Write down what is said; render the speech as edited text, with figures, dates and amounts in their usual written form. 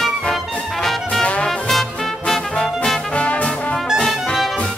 (no speech)